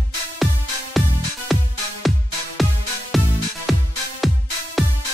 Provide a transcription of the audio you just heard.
(no speech)